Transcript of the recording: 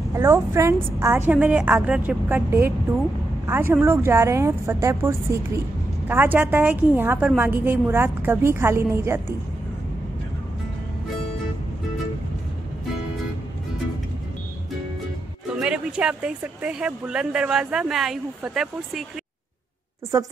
Hello friends, आज है मेरे आगरा ट्रिप का डे 2। आज हम लोग जा रहे हैं फतेहपुर सीकरी। कहा जाता है कि यहाँ पर मांगी गई मुराद कभी खाली नहीं जाती। तो मेरे पीछे आप देख सकते हैं बुलंद दरवाज़ा। मैं आई हूँ फतेहपुर सीकरी। तो सबसे